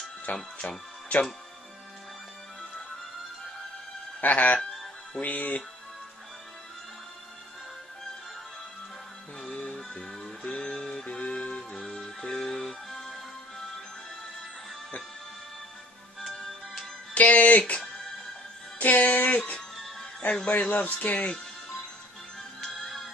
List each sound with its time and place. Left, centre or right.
0.6 s music: left
4.2 s speech: left
9.5 s music: left
10.0 s music: centre
10.4 s music: left
11.8 s music: centre
16.2 s music: centre
17.1 s music: left
20.4 s speech: left
22.8 s music: centre